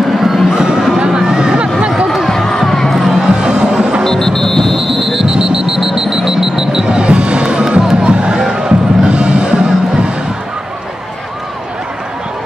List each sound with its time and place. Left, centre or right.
0.2 s a sound: centre
0.6 s a sound: right
2.0 s run: centre
2.3 s run: centre
2.9 s music: centre
3.2 s music: right
4.0 s music: centre
4.7 s a sound: centre
5.3 s alarm clock: centre
7.0 s a sound: right
8.0 s music: right
8.4 s music: centre